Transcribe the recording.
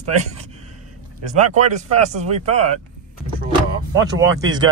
Thing. It's not quite as fast as we thought. Control off. Why don't you walk these guys?